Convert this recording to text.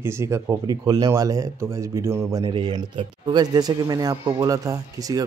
किसी का खोपड़ी खोलने वाले हैं। तो गाइस वीडियो में बने रहिए एंड तक। तो गाइस जैसे कि मैंने आपको बोला था किसी का।